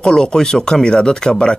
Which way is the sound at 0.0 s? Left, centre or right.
Centre.